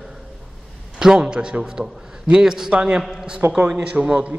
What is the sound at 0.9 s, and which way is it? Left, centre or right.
A man's voice, centre.